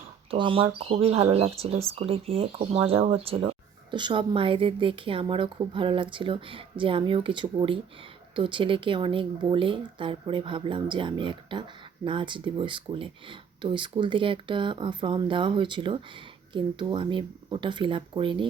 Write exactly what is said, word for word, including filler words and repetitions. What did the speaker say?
তো আমার খুবই ভালো লাগছিল স্কুলে গিয়ে, খুব মজাও হচ্ছিল। তো সব মায়েদের দেখে আমারও খুব ভালো লাগছিল যে আমিও কিছু করি। তো ছেলেকে অনেক বলে তারপরে ভাবলাম যে আমি একটা নাচ দিব স্কুলে। তো স্কুল থেকে একটা ফর্ম দেওয়া হয়েছিল, কিন্তু আমি ওটা ফিল আপ করিনি।